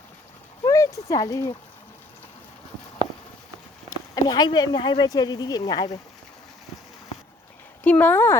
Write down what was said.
ဝေးချစ်စရာလေးအများကြီးပဲအများကြီးပဲချယ်ရီသီးတွေအများကြီးပဲဒီမှာ။